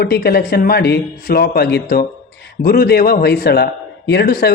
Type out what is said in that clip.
ಕೋಟಿ ಕಲೆಕ್ಷನ್ ಮಾಡಿ ಫ್ಲಾಪ್ ಆಗಿತ್ತು. ಗುರುದೇವ ಹೊಯ್ಸಳ. 2000.